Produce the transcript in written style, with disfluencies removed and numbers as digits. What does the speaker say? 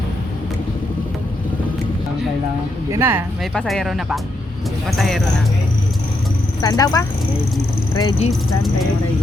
Ang kailangan ko. Yun na, may pasahero na pa. Pasahero na. Saan daw pa? Regis. Saan ba yung Regis?